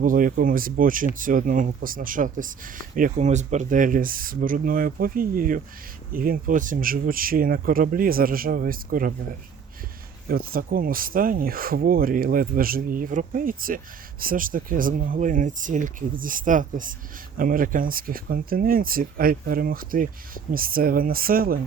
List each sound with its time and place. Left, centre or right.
0.0 s speech: right
10.2 s speech: right